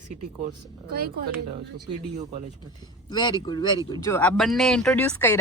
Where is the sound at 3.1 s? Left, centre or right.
Centre.